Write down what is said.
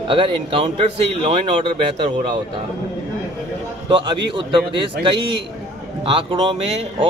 अगर इनकाउंटर से ही law and order बेहतर हो रहा होता तो अभी उत्तर प्रदेश कई आंकड़ों में।